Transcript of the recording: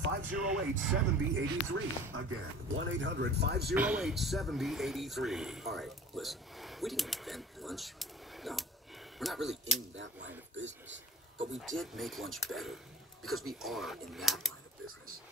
508-7083. Again, 1-800-508-7083. All right, listen. We didn't invent lunch. No, we're not really in that line of business. But we did make lunch better because we are in that line of business.